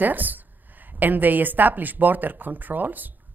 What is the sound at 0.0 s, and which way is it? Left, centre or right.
A woman's voice, right.